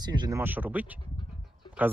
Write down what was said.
Осінь вже нема що робити.